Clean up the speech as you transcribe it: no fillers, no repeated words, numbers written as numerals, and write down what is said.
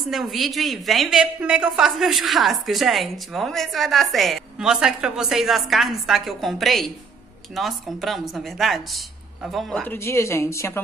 Um vídeo e vem ver como é que eu faço meu churrasco, gente. Vamos ver se vai dar certo. Vou mostrar aqui pra vocês as carnes, tá? Que eu comprei. Que nós compramos, na verdade. Mas vamos lá. Outro dia, gente, tinha